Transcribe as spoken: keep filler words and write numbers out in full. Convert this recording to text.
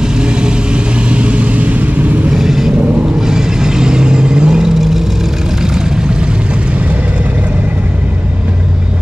(no speech)